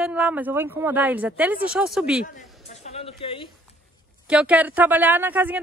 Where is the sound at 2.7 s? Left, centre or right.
Centre.